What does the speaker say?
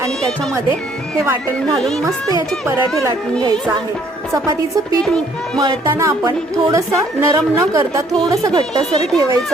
आणि त्याच्यामध्ये हे वाटण घालून मस्त याचे पराठे लाटून घ्यायचं आहे. चपातीचं पीठ मळताना आपण थोडंसं नरम न करता थोडंसं घट्टसर ठेवायचं.